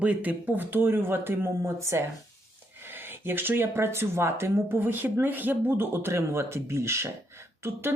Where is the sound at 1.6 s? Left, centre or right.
Right.